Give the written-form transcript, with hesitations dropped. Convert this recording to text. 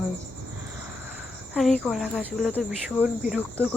আর এই কলা গাছগুলো তো ভীষণ বিরক্ত।